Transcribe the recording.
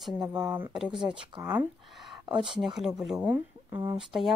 Рюкзачка. Очень их люблю. Стояла.